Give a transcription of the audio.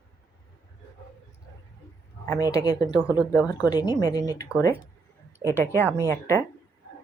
আমি এটাকে কিন্তু হলুদ ব্যবহার করিনি, ম্যারিনেট করে এটাকে আমি একটা।